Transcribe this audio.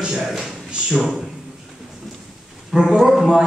Що прокурор має.